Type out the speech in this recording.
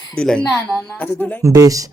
দুই লাইন। না না না। আচ্ছা, দুই লাইন। বেশ।